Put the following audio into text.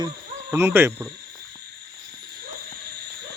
రెండు ఉంటాయి ఇప్పుడు.